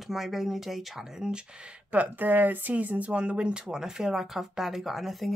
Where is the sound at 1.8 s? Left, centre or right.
Right.